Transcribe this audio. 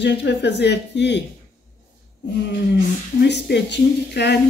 A gente vai fazer aqui um espetinho de carne.